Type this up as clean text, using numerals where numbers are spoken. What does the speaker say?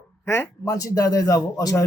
হ্যাঁ। মানুষের দায় দায় যাবো অসহায়।